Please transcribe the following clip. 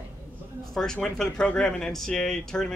First win for the program in NCAA tournament.